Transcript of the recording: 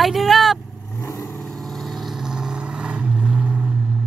Light it up!